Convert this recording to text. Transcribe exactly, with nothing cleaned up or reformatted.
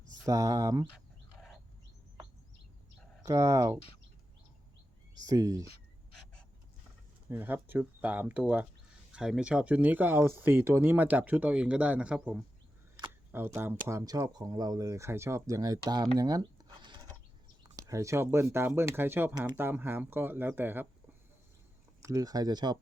สาม เก้า สี่ นี่นะครับชุดสามตัวใครไม่ชอบชุดนี้ก็เอาสี่ตัวนี้มาจับชุดเอาเองก็ได้นะครับผม เอาตามความชอบของเราเลยใครชอบยังไงตามอย่างนั้น ใครชอบเบิ้ลตามเบิ้ลใครชอบหามตามหามก็แล้วแต่ครับ หรือใครจะชอบ